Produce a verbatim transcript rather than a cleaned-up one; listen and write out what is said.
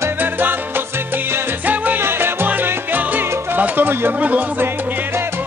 De verdad. Cuando se quiere, se Qué bueno, quiere qué bueno y qué rico. Bartolo y el Mudo. Se quiere.